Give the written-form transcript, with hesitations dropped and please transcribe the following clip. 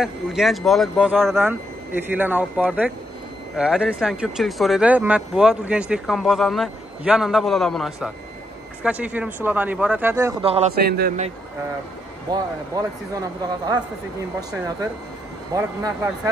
Urganch baliq bozoridan efirlarni olib bordik. Adreslarni ko'pchilik so'raydi. Matbuot Urganch dehqon bozorini yonida bo'ladi obunachilar. Qisqacha efirimiz shulardan iborat edi. Xudo xolasa endi baliq sezoni xudo xolasa asta sekin boshlanayotir. Baliq narxlari.